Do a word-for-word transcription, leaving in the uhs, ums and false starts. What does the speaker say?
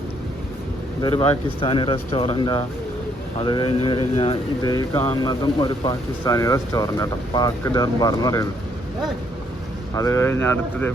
ഇതൊരു പാകിസ്ഥാനി റെസ്റ്റോറൻറ്റാ. അത് കഴിഞ്ഞ് കഴിഞ്ഞാൽ ഇതേ കാണുന്നതും ഒരു പാകിസ്ഥാനി റെസ്റ്റോറന്റ് കേട്ടോ, പാക്ക് ദർബാർ എന്ന് പറയുന്നത്. അത് കഴിഞ്ഞ് അടുത്തത്.